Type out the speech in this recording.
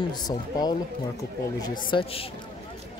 De São Paulo, Marcopolo G7.